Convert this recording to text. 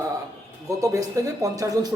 গত ব্যাচ থেকে 50 জন।